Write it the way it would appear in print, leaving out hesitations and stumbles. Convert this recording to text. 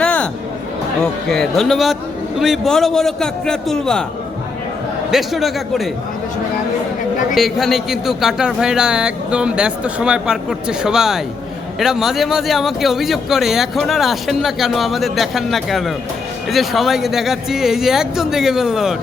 না? ওকে, ধন্যবাদ। তুমি বড় বড় কাঁকড়া তুলবা 150 টাকা করে। এখানে কিন্তু কাটার ভাইরা একদম ব্যস্ত সময় পার করছে সবাই। এরা মাঝে মাঝে আমাকে অভিযোগ করে, এখন আর আসেন না কেন, আমাদের দেখান না কেন। এই যে সবাইকে দেখাচ্ছি, এই যে একজন দেখে ফেললো।